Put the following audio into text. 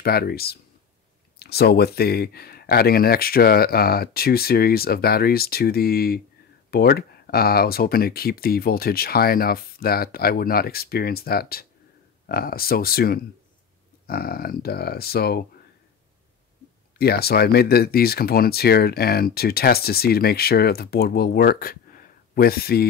Batteries. So with the adding an extra two series of batteries to the board, I was hoping to keep the voltage high enough that I would not experience that so soon. And so I made these components here and to test to see to make sure that the board will work with the